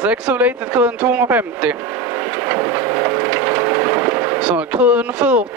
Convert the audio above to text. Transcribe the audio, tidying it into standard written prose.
6 över litet krön 250. Så krön 40.